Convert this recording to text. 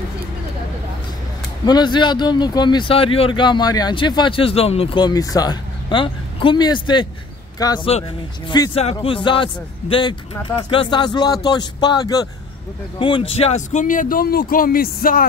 Bună ziua, domnul comisar Iorga Marian. Ce faceți, domnul comisar? A? Cum este ca să fiți acuzați de că s-ați luat o șpagă, un ceas? Cum e, domnul comisar?